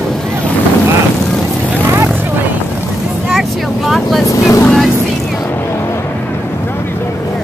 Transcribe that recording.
Wow. Actually, this is actually a lot less people than I've seen here.